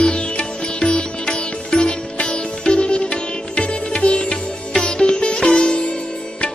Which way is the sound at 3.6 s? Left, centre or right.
Left.